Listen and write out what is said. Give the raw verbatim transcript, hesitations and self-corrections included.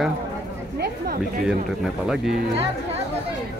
Bikin trip Nepal lagi.